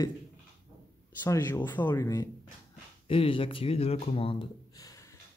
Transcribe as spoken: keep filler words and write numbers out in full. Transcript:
Sans les gyrophares allumés et les activer de la commande.